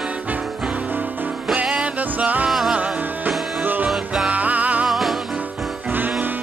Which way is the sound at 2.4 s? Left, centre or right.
Centre.